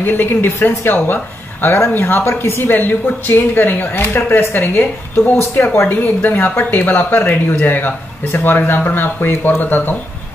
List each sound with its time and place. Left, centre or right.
0.0 s speech: left
5.9 s speech: left